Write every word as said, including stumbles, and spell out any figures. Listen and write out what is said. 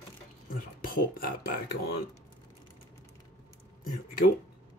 If I pop that back on, there we go.